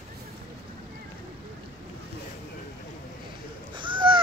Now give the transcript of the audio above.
(no speech)